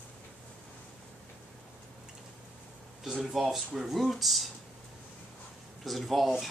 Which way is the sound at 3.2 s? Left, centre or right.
Centre.